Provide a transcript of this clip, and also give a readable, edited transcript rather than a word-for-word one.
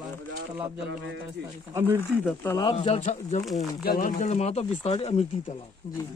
तालाब जल जमाता विस्तारीकरण। अमृति तालाब जल जमाता विस्तार अमृति तालाब। जी।